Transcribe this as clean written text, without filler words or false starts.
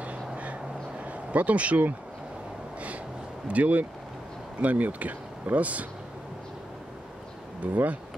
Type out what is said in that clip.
Потом шилом делаем наметки. Раз, два.